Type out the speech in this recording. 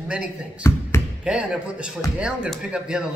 Many things. Okay, I'm going to put this foot down. I'm going to pick up the other